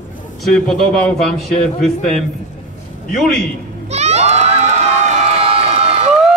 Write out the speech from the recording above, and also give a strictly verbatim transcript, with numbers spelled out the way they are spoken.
Czy podobał wam się występ Julii?